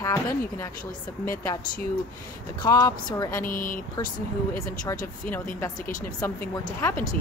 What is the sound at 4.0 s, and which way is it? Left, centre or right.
Speech, centre.